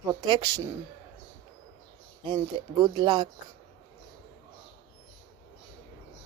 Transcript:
Protection and good luck.